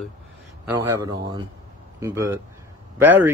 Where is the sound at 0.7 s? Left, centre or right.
Centre.